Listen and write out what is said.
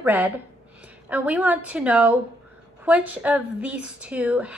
Red, and we want to know which of these two